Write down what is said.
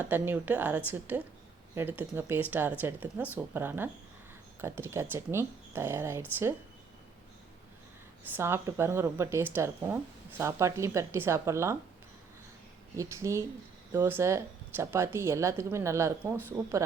தண்ணி விட்டு அரைச்சிட்டு எடுத்துக்கோங்க. பேஸ்ட்டாக அரைச்சி எடுத்துக்கோங்க. சூப்பரான கத்திரிக்காய் சட்னி தயாராகிடுச்சு. சாப்பிட்டு பாருங்கள், ரொம்ப டேஸ்ட்டாக இருக்கும். சாப்பாட்லேயும் பரட்டி சாப்பிட்லாம். இட்லி, தோசை, சப்பாத்தி எல்லாத்துக்குமே நல்லாயிருக்கும். சூப்பராக.